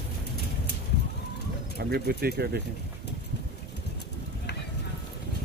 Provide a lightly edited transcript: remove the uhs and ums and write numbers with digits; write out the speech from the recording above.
अमीर बुटीक है, देखें।